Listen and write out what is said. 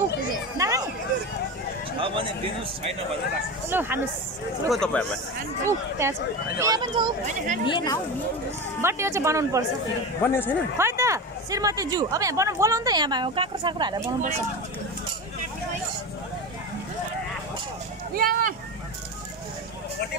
नखाने? छ भने दिनुहोस्, छैन भने राख्नुहोस्। लु खानुहोस्। को तपाईँहरूलाई? ऊ त्यहाँ छ। यहाँ पनि छ। ऊ। Lien how. बट यो चाहिँ बनाउनु पर्छ। बनेको छैन? खै त श्रीमतीज्यू, अब यहाँ बनाउनु बोलाउनु त, यहाँ काँक्रो साक्रो हालेर बनाउनु पर्छ। यहाँ।